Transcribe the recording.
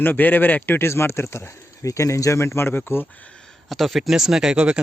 ಇನ್ನೂ ಬೇರೆ ಬೇರೆ ಆ್ಯಕ್ಟಿವಿಟೀಸ್ ಮಾಡ್ತಿರ್ತಾರೆ. ವೀಕೆಂಡ್ ಎಂಜಾಯ್ಮೆಂಟ್ ಮಾಡಬೇಕು ಅಥವಾ ಫಿಟ್ನೆಸ್ನ ಕಾಯ್ಕೋಬೇಕಂತ.